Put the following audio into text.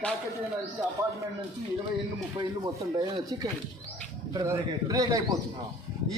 కాకతీయ నుంచి అపార్ట్మెంట్ నుంచి 20 ఇళ్ళు 30 ఇళ్ళు మొత్తం డ్రైన్ వచ్చి ఇక్కడ బ్రేక్ అయిపోతుంది.